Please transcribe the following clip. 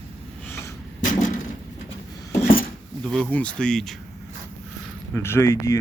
Двигун стоїть JD.